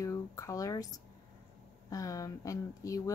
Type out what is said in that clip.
colors, and you will.